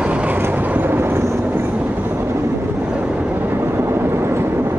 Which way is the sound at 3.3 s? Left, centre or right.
Right.